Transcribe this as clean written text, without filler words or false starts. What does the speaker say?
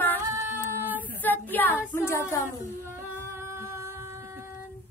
Setia menjagamu.